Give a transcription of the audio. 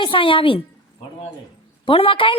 અહીંયા આવીને? ભણવા કાંઈ.